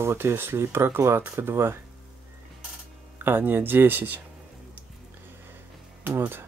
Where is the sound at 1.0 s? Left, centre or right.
Right.